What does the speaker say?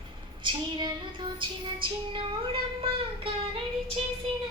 చీరలు దోచిన చిన్నోడమ్మ, గారడి చేసిన.